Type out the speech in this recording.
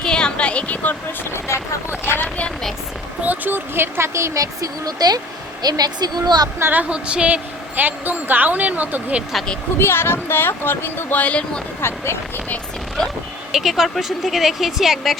আমরা একে কর্পোরেশনে দেখাবো অ্যারাবিয়ান ম্যাক্সি। প্রচুর ঘের থাকে এই ম্যাক্সিগুলোতে। এই ম্যাক্সিগুলো আপনারা হচ্ছে একদম গাউনের মতো ঘের থাকে, খুবই আরামদায়ক, অরবিন্দ বয়েলের মধ্যে থাকবে এই ম্যাক্সিগুলো। একে কর্পোরেশন থেকে দেখিয়েছি এক ব্যাগ।